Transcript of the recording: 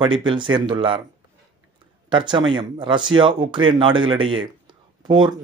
படிப்பில் சேர்ந்துள்ளார். தற்சமயம் Russia Ukraine நாடுகளிடையே போர்.